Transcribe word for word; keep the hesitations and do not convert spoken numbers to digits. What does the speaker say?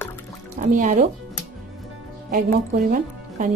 আমি আরও এক মগ পরিমাণ পানি।